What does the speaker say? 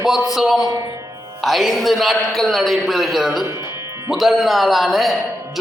தெப்போத்சவம் 5 நாட்கள் நடைபெறுகிறது. முதல் நாளான